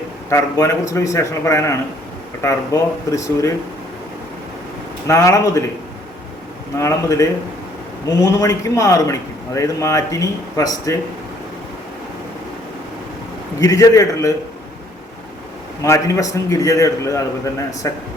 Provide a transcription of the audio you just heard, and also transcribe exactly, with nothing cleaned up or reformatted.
ടർബോനെ കുറിച്ചുള്ള വിശേഷങ്ങൾ പറയാനാണ്. ടർബോ തൃശ്ശൂർ നാളെ മുതൽ നാളെ മുതൽ മൂന്ന് മണിക്കും ആറ് മണിക്കും, അതായത് മാറ്റിനി ഫസ്റ്റ് ഗിരിജ തിയേറ്ററിൽ, മാറ്റിനി ഫസ്റ്റും ഗിരിജ തിയേറ്ററിൽ, അതുപോലെ തന്നെ.